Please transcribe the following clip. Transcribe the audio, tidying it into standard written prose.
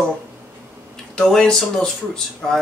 Throw in some of those fruits, all right?